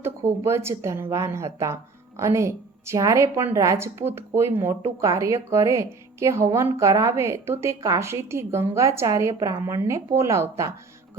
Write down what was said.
ખૂબ જ ધનવાન હતા અને જ્યારે પણ રાજપૂત કોઈ મોટું કાર્ય કરે કે હવન કરાવે તો તે કાશીથી ગંગાચાર્ય બ્રાહ્મણને બોલાવતા.